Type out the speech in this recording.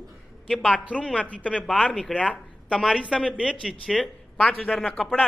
કે બાથરૂમમાંથી તમે બહાર નીકળ્યા, તમારી સામે બે ચીજ છે, 5,000ના કપડાં.